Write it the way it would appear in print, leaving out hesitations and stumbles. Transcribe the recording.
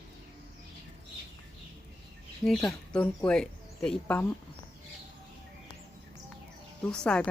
นี่ค่ะต้นกล้วยแต่อีปั๊ม ลูกสาย